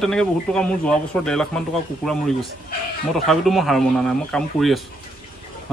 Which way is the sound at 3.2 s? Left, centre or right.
Centre.